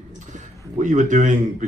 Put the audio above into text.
What you were doing